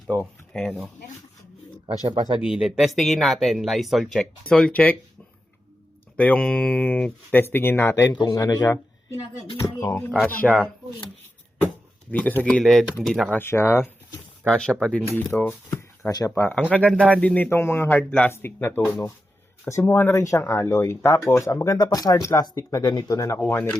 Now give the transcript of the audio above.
Ito, ayan o. Kasya pa sa gilid. Testingin natin, Lysol check. Lysol check. Ito yung testingin natin kung ano siya. Oh, kasya. Dito sa gilid, hindi na kasya. Kasya pa din dito. Kasya pa. Ang kagandahan din nitong mga hard plastic na to, no? Kasi mukha na rin siyang alloy. Tapos, ang maganda pa sa hard plastic na ganito na nakuha ni